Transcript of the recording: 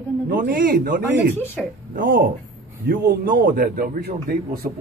No need, no need. On the t-shirt. No. You will know that the original date was supposed.